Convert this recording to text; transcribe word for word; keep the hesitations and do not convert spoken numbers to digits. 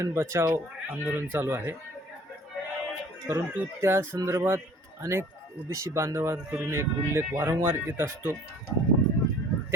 बचाव आंदोलन चालू आहे, परंतु त्या संदर्भात अनेक ओबीसी बांधवांकडून एक उल्लेख वारंवार येत असतो.